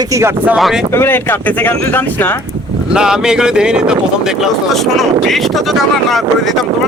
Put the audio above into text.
কি কাটছে আমি? ওগুলো ইট কাটতেছে কেন তুই জানিস না? না, আমি এগুলো দেখিনি তো, প্রথম দেখলাম তো। দোস্ত শোনো, ব্রিজটা যদি আমরা না করে দিতাম তোমার।